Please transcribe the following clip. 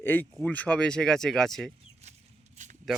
এই কুল সব এসে গেছে গাছে।